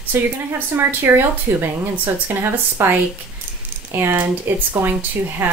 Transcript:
So you're going to have some arterial tubing, and so it's going to have a spike, and it's going to have